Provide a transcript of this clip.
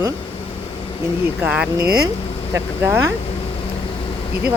ఈ కార్ని చక్కగా ఇది.